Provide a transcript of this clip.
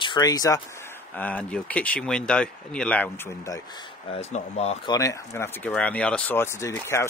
Freezer and your kitchen window and your lounge window. There's not a mark on it. I'm going to have to go around the other side to do the cab.